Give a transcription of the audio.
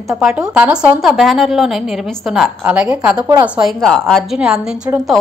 తో పాటు తన సొంత బ్యానర్ లోనే నిర్మిస్తున్నారు. అలాగే కథ కూడా స్వయంగా అర్జున్ అందించడంతో